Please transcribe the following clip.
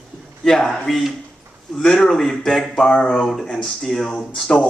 Yeah, we literally begged, borrowed, and stole.